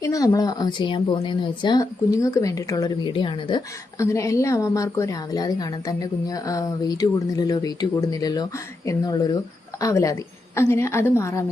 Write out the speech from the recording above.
ഇന്ന് നമ്മൾ ചെയ്യാൻ പോകുന്നതെന്ന് വെച്ചാൽ കുഞ്ഞുങ്ങൾക്ക് വേണ്ടിയിട്ടുള്ളൊരു വീഡിയോ ആണിത്. അങ്ങനെ എല്ലാ അമ്മമാർക്കും ഒരു ആവലാതി കാണാൻ, തന്റെ കുഞ്ഞ് വെയിറ്റ് കൂടുന്നില്ലല്ലോ, വെയിറ്റ് കൂടുന്നില്ലല്ലോ എന്നുള്ളൊരു ആവലാതി. അങ്ങനെ അത് മാറാൻ